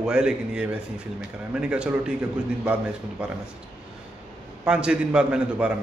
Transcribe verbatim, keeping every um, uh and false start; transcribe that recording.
हुआ है, लेकिन ये वैसी ही फिल्में कर रहा है। मैंने कहा चलो ठीक है, कुछ दिन बाद मैं इसको दोबारा मैसेज, पाँच छः दिन बाद मैंने दोबारा।